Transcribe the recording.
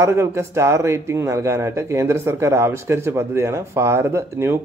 കാറുകൾക്ക് star rating നൽകാനായിട്ട് കേന്ദ്ര സർക്കാർ ആവിഷ്കരിച്ച പദ്ധതിയാണ് ഭാരത് ന്യൂ.